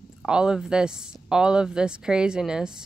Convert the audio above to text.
All of this craziness.